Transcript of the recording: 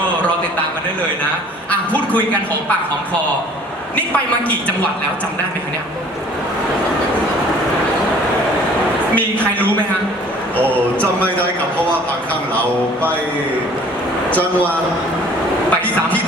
รอติดตามกันได้เลยนะอ่ะพูดคุยกันหอมปากหอมคอ นี่ไปมากี่จังหวัดแล้วจำได้ไหมคะเนี่ย มีใครรู้ไหมฮะ โอ้จำไม่ได้ครับเพราะว่าบางครั้งเราไปจังหวัด ไปซ้ำ ที่